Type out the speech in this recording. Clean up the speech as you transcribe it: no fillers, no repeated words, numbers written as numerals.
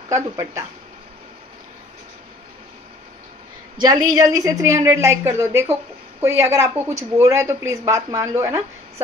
आपका दुपट्टा। जल्दी जल्दी से 300 लाइक कर दो। देखो कोई अगर आपको कुछ बोल रहा है तो प्लीज़ बात मान लो, है ना।